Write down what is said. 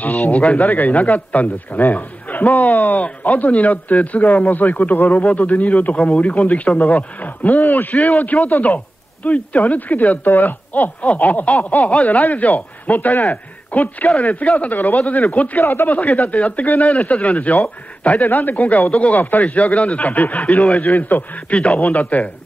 他に誰かいなかったんですかね。まあ後になって津川雅彦とかロバート・デ・ニーロとかも売り込んできたんだが、もう主演は決まったんだと言って跳ねつけてやったわよ。あじゃないですよ。もったいない。こっちからね、津川さんとかロバート・デ・ニーロ、こっちから頭下げたってやってくれないような人たちなんですよ。大体なんで今回男が2人主役なんですか。井上純一とピーター・フォンダって。